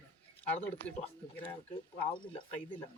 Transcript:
അവിടെ നിന്ന് എടുക്കിട്ടോ, ഇങ്ങനെ എനിക്ക് ആവുന്നില്ല, കഴിയുന്നില്ല.